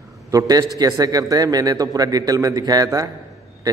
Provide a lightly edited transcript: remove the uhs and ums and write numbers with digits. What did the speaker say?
तो टेस्ट कैसे करते हैं मैंने तो पूरा डिटेल में दिखाया था।